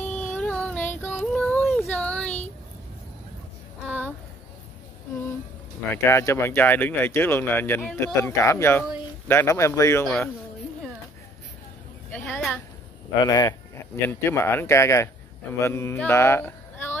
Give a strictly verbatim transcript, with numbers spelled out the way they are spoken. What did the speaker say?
Yêu thương này cũng nói rồi. Ờ. Ừ. Nè, ca cho bạn trai đứng này trước luôn nè, nhìn tình cảm vô. Đang đóng em vê luôn mà. Rồi sao ra? Đây nè, nhìn trước mặt ảnh ca coi. Mình đã.